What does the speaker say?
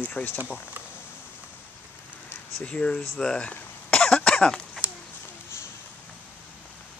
Christ Temple. So here's the